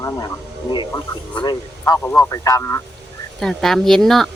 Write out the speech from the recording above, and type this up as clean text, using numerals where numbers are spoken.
นั่นน่ะนี่มันขึ้นมาเลยเขาก็ว่าไปตาม จ้ะตามเห็นเนาะ